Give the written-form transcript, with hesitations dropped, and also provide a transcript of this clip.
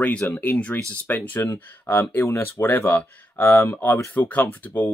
Reason, injury, suspension, illness, whatever, I would feel comfortable.